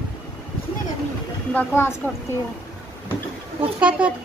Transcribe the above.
बकवास करती हो। उसका तो।